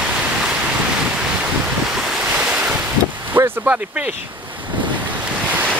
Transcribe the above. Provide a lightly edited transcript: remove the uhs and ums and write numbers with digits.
Where's the bloody fish?